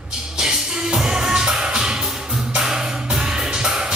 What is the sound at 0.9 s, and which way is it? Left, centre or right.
Music, centre.